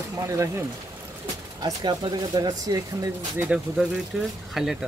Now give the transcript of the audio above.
রহমানির রহিম। আজকে আপনাদেরকে দেখাচ্ছি এখানে যেটা হুদা বিউটির হাইলাইটার।